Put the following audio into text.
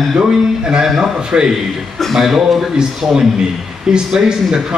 Going and I am not afraid. My Lord is calling me. He is placing the crown.